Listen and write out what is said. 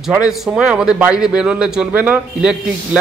ঝড়ের সময় আমাদের বাইরে বেরোলে চলবে না, ইলেকট্রিক।